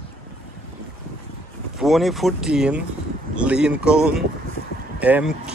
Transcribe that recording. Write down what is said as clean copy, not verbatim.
2014 Lincoln MKX.